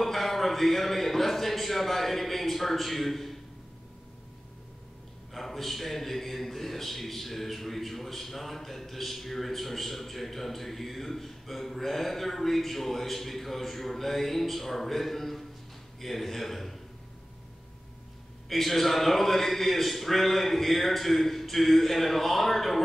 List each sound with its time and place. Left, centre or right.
0.0 s a man's voice: centre
5.3 s a man's voice: centre
18.5 s a man's voice: centre